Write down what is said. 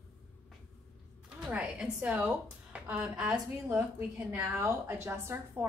All right, and so as we look, we can now adjust our